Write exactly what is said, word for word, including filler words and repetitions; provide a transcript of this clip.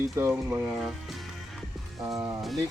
Ditong mga uh,